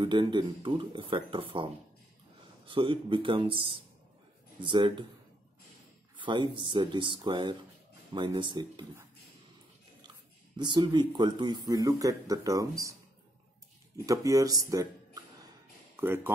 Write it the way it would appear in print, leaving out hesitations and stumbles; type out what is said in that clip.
Dividend into a factor form. So it becomes z 5z square minus 80. This will be equal to, if we look at the terms, it appears that a